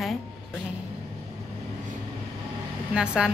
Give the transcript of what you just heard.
है। इतना आसान।